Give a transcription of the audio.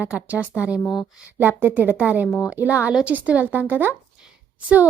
Cut చేస్తారేమో, లేకపోతే తిడతారేమో, ఇలా ఆలోచిస్తూ వెళ్తాం కదా. సో